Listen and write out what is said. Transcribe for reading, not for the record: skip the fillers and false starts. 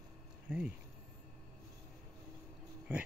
Hey.